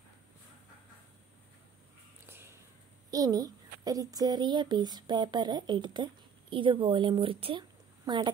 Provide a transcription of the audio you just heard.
ഇനി ഒരു ചെറിയ പീസ് പേപ്പർ എടുത്ത് ഇതുപോലെ മുറിച്ച്.